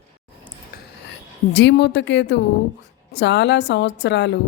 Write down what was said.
జీమూతకేతువు చాలా సంవత్సరాలు.